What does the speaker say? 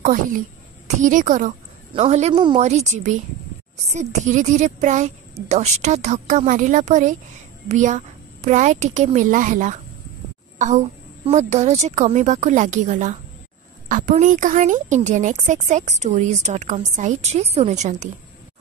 କହିଲି, ଧୀରେ କର, ନହେଲେ ମୁଁ ମରିଯିବି। ସେ ଧୀରେ ଧୀରେ ପ୍ରାୟ 10ଟା ଧକ୍କା ମାରିଲା ପରେ ବିଆ ପ୍ରାୟ ଟିକେ ମେଲା ହେଲା ଆଉ ମୋ ଦରଜ କମିବାକୁ ଲାଗିଗଲା। ଆପଣ ଏ କାହାଣୀ indianxxxstories.com ସାଇଟ୍ରେ ଶୁଣୁଛନ୍ତି।